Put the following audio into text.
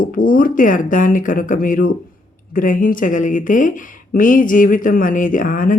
పూర్తి అర్థాన్ని కనుక మీరు గ్రహించగలిగితే మీ జీవితం అనేది ఆనంద.